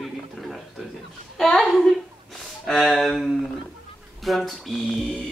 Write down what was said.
Proibido trabalhar aos 14 anos. Pronto, e.